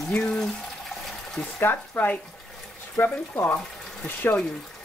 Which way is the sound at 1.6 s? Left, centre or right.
Left.